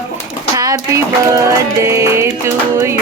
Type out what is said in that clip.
Happy birthday to.